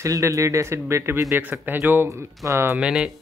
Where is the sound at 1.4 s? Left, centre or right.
Right.